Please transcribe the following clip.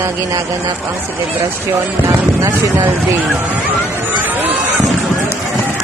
Ginaganap ang selebrasyon ng National Day.